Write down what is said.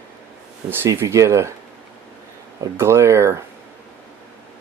And see if you get a glare.